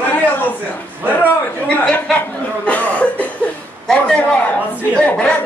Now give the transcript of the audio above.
Зарезался! Здорово, чувак! Здорово! Брат.